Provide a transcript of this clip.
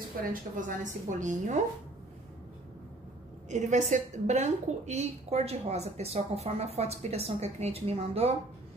Corante que eu vou usar nesse bolinho. Ele vai ser branco e cor de rosa, pessoal, conforme a foto de inspiração que a cliente me mandou.